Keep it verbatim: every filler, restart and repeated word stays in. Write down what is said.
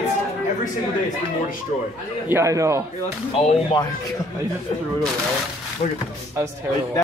Every single day it's been more destroyed. Yeah, I know. Oh my god. I just threw it away. Look at this. That was terrible.